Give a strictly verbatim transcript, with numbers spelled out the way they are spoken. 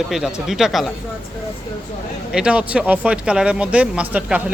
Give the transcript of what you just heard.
পেয়ে যাচ্ছে দুইটা কালার। এটা হচ্ছে অফ হোয়াইট কালারের মধ্যে মাস্টার্ড কাঠালি।